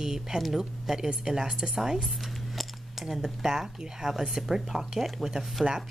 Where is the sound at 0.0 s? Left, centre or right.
Centre.